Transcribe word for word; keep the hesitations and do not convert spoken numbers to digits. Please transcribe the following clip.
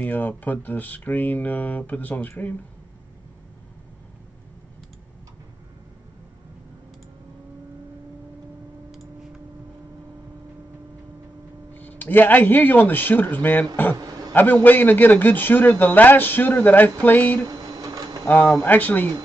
Me uh, put the screen, uh, put this on the screen. Yeah, I hear you on the shooters, man. I've been waiting to get a good shooter. The last shooter that I've played, um, actually,